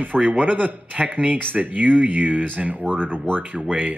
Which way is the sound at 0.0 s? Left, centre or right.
Right.